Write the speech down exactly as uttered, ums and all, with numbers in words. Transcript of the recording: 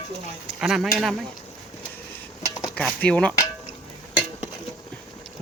เอาน้ำไหมเอาน้ำไหม กาดฟิวเนาะ